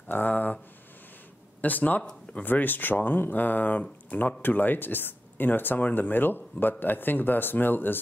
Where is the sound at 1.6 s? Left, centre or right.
Left.